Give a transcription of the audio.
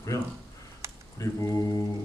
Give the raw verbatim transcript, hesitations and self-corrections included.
고요. 그리고.